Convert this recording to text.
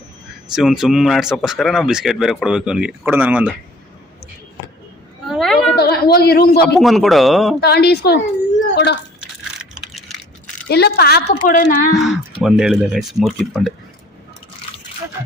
So ಅವ್ನು ಸುಮ್ಮನೆ ಆಡ್ಸೋಕ್ಕೋಸ್ಕರ ನಾವು ಬಿಸ್ಕೆಟ್ ಬೇರೆ ಕೊಡಬೇಕು ಅವನಿಗೆ. ಕೊಡು ನನಗೊಂದು. ಹೋಗಿ ರೂಮ್ಗೆ ಹೋಗಿ. ಅಪ್ಪಂಗೊಂದು ಕೊಡು. ತಗೊಂಡು ಇಸ್ಕೊ, ಕೊಡು. ಎಲ್ಲ ಪಾಪ ಕೊಡೋಣ. ಒಂದು ಹೇಳಿದೆ ಗೈಸ್, ಮೂರು ಕಿತ್ಕೊಂಡೆ.